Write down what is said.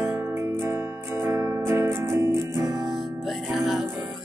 But I was.